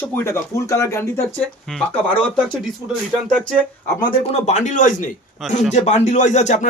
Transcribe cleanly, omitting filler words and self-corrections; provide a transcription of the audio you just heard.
20 টাকা, full colour guarantee থাকছে, পাক্কা 12 হাত থাকছে, ডিসপুটের রিটার্ন থাকছে। আপনাদের কোনো বান্ডিল ওয়াইজ নেই যে বান্ডিল ওয়াইজ আছে আপনার।